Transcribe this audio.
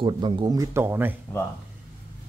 Cột bằng gỗ mít to này. Vâng.